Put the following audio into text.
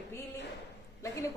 Mbili, lakini.